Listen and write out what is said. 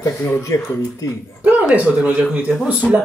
Tecnologie cognitive. Però non è solo tecnologia cognitiva, è proprio sulla